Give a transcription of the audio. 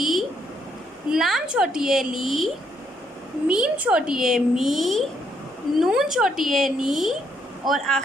लाम छोटी ए ली, मीम छोटी ए मी, नून छोटी ए नी और।